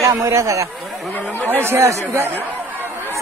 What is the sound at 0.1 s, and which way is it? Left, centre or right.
Speech, right.